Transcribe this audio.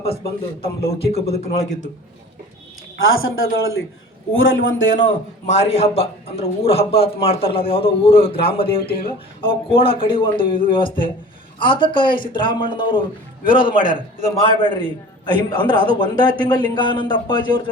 ವಾಪಸ್ ಬಂದು ತಮ್ಮ ಲೌಕಿಕ ಬದುಕಿನೊಳಗಿದ್ದು. ಆ ಸಂದರ್ಭದಲ್ಲಿ ಊರಲ್ಲಿ ಒಂದು ಏನೋ ಮಾರಿ ಹಬ್ಬ ಅಂದ್ರೆ ಊರ ಹಬ್ಬ ಅಂತ ಮಾಡ್ತಾರಲ್ಲ, ಅದು ಯಾವುದೋ ಊರು ಗ್ರಾಮ ದೇವತೆ, ಅವಾಗ ಕೋಣ ಕಡಿ ಒಂದು ಇದು ವ್ಯವಸ್ಥೆ. ಅದಕ್ಕೆ ಸಿದ್ದರಾಮಣ್ಣನವರು ವಿರೋಧ ಮಾಡ್ಯಾರ, ಇದು ಮಾಡಬೇಡ್ರಿ. ಅಂದ್ರೆ ಅದು ಒಂದೇ ತಿಂಗಳು ಲಿಂಗಾನಂದ ಅಪ್ಪಾಜಿಯವ್ರ.